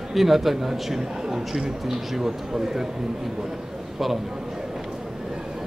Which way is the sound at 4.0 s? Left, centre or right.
Centre.